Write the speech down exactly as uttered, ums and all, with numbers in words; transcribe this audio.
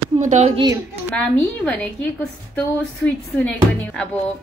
म त अघि मामी भने कि कस्तो स्विट सुनेको नि। अब।